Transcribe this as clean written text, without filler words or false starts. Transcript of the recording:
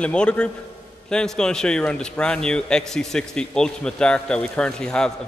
Motor Group. Today I'm just going to show you around this brand new XC60 Ultimate Dark that we currently have.